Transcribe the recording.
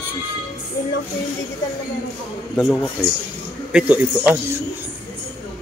Yun lang po yung digital na meron kami. Dalawa kaya. Ito. Ah,